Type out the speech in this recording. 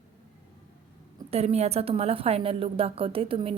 तर मी याचा तुम्हाला फायनल लुक दाखवते. तुम्ही.